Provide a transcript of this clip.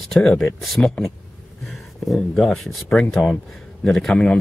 Too a bit this morning. Oh gosh, it's springtime. Nearly coming on.